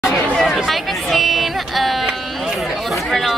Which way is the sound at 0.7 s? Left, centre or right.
Centre.